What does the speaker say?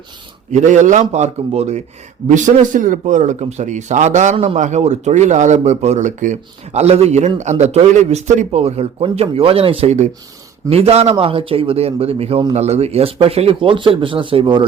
இதையெல்லாம் பார்க்கும்போது பிசினஸில் இருப்பவர்களுக்கும் சரி, சாதாரணமாக ஒரு தொழில் ஆரம்பிப்பவர்களுக்கு அல்லது அந்த தொழிலை விஸ்தரிப்பவர்கள் கொஞ்சம் யோஜனை செய்து நிதானமாக செய்வது என்பது மிகவும் நல்லது. Especially wholesale business செய்பவர்கள்.